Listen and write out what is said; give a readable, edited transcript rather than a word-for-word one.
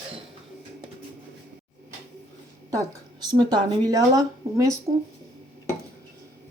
Так, сметани віляла в миску.